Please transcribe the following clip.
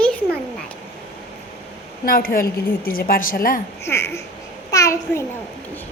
म्हणणार. नाव ठेवायला गेली होती तिच्या बारशाला. हां, तारक महिना होती.